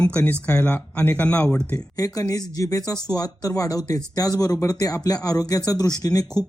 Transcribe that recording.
कणीस खायला अनेकांना आवडते. हे कणीस जिभेचा स्वाद तर वाढवतेच, त्याचबरोबर ते आपल्या आरोग्याच्या दृष्टीने खूप.